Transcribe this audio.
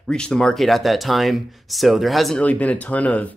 reached the market at that time. So there hasn't really been a ton of